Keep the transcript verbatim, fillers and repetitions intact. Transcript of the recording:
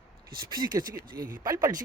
스피드 있게 찍, 빨리빨리.